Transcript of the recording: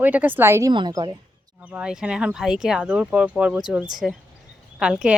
ও এটাকে স্লাইডই মনে করে। বাবা, এখানে এখন ভাইকে আদর পর্ব চলছে। কালকে।